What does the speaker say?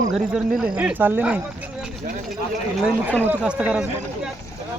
घरी जर नेले आणि चालले नाही तर लई नुकसान होते कास्तकाराचं.